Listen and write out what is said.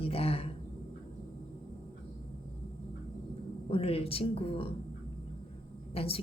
오늘 친구 난수.